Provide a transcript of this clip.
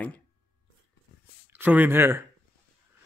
From in here.